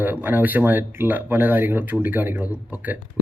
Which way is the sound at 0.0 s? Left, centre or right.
Right.